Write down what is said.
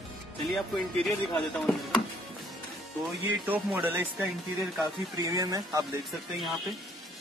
चलिए आपको इंटीरियर दिखा देता हूँ अंदर का। तो ये टॉप मॉडल है, इसका इंटीरियर काफी प्रीमियम है, आप देख सकते हैं यहाँ पे।